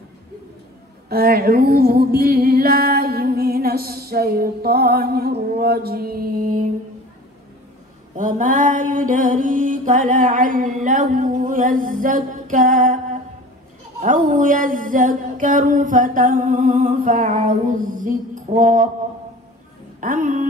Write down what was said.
أعوذ بالله من الشيطان الرجيم. وما يدريك لعله يزكى أو يذكر فتنفعه الذكرى.